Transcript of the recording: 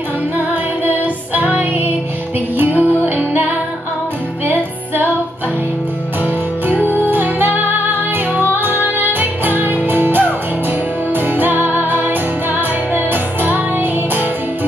On either side, that you and I only fit so fine. You and I are one of a kind. You and I on either side.